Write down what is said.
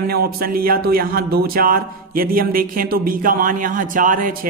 हमने ऑप्शन लिया तो यहाँ 2 4, यदि हम देखें तो बी का मान यहाँ 4 है, 6।